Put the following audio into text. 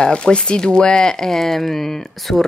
Questi due sul